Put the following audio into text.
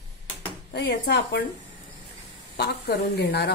तर याचा आपण पाक करून घेणार.